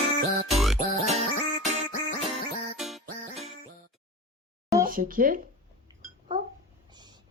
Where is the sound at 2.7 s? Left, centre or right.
Centre.